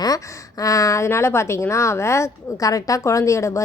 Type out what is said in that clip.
அதனால் பார்த்தீங்கன்னா அவள் கரெக்டாக குழந்தையோட.